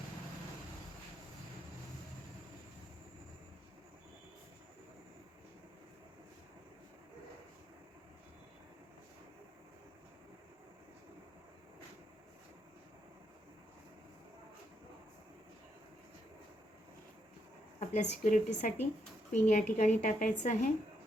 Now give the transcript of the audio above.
आपल्या सिक्युरिटीसाठी पिन या ठिकाणी टाकायचं आहे.